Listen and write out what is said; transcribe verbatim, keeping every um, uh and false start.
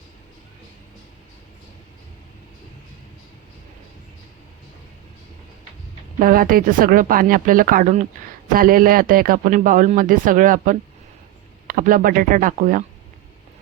बघा, आता इथं सगळं पाणी आपल्याला काढून झालेलं आहे. आता एक आपण बाउलमध्ये सगळं आपण आपला बटाटा टाकूया.